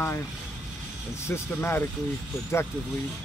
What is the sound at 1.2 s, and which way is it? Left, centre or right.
Speech, left.